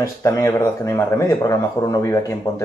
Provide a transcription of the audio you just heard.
También es verdad que no hay más remedio, porque a lo mejor uno vive aquí en Pontevedra.